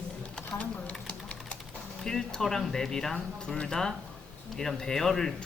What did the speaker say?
다른 거예요, 둘 다? 필터랑 map이랑 둘 다 이런 배열을.